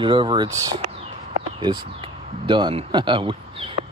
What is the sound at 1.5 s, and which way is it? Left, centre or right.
Speech, right.